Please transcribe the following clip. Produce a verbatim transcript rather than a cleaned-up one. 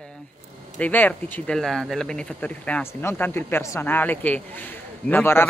Dei vertici della, della Benefattori Cremaschi, non tanto il personale che Noi lavorava.